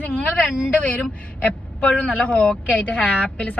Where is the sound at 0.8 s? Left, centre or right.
Left.